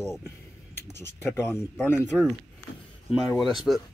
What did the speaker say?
It just kept on burning through no matter what I spit.